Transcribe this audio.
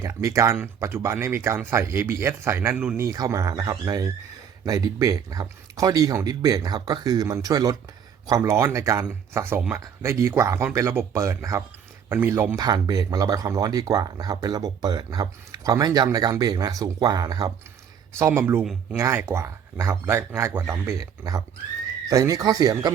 มีการปัจจุบันเนี่ยมีการใส่ ABS ใส่นั่นนู่นนี่เข้ามานะครับในดิสเบรกนะครับ ข้อดีของดิสเบรกนะครับก็คือมันช่วยลดความร้อนในการสะสมอะได้ดีกว่าเพราะมันเป็นระบบเปิดนะครับ มันมีลมผ่านเบรกมันระบายความร้อนดีกว่านะครับ เป็นระบบเปิดนะครับ ความแม่นยำในการเบรกนะสูงกว่านะครับ ซ่อมบำรุงง่ายกว่านะครับ ได้ง่ายกว่าดรัมเบรกนะครับ แต่ทีนี้ข้อเสียมันก็